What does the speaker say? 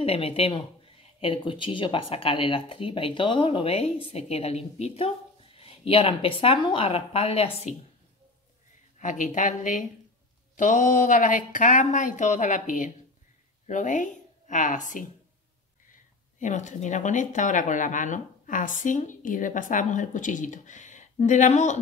Le metemos el cuchillo para sacarle las tripas y todo, ¿lo veis? Se queda limpito. Y ahora empezamos a rasparle así, a quitarle todas las escamas y toda la piel. ¿Lo veis? Así. Hemos terminado con esta, ahora con la mano, así, y le pasamos el cuchillito. De